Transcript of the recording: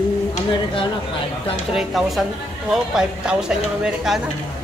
Yung Amerikana, 5,000. 3,000, oh, 5,000 yung Amerikana.